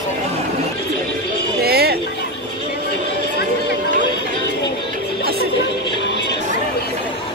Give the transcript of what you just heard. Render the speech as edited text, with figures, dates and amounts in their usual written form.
Leh.